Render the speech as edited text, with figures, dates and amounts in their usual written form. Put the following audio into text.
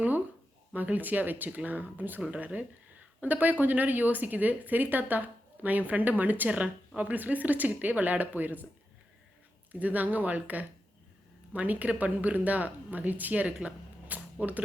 மகிழ்ச்சியாக வச்சுக்கலாம் அப்படின்னு சொல்கிறாரு. அந்த பையன் கொஞ்ச நேரம் யோசிக்குது. சரி தாத்தா, நான் என் ஃப்ரெண்டை மன்னிச்சிட்றேன் அப்படின்னு சொல்லி சிரிச்சுக்கிட்டே விளையாட போயிடுது. இதுதாங்க வாழ்க்கை. மன்னிக்கிற பண்பு இருந்தால் மகிழ்ச்சியாக இருக்கலாம். ஒருத்தர்.